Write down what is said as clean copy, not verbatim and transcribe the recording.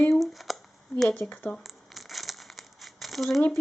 Wiecie kto. Może nie.